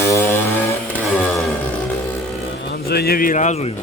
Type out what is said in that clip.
Andrzej, nie wirażuj.